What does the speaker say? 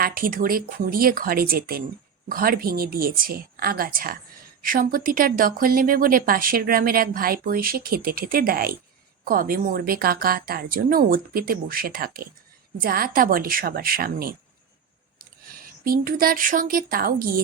লাঠি ধরে খুঁড়িয়ে ঘরে যেতেন। ঘর ভেঙে দিয়েছে আগাছা। সম্পত্তিটার দখল নেবে বলে পাশের গ্রামের এক ভাইপো এসে খেতে ঠেতে দেয়। কবে মরবে কাকা তার জন্য ওত পেতে বসে থাকে, যা তা বলে সবার সামনে। পিন্টুদার সঙ্গে তাও গিয়ে।